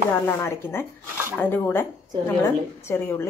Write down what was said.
ജാറിലാണ് അരയ്ക്കുന്നത്. അതിന്റെ കൂടെ നമ്മൾ ചെറിയ ഉള്ളി.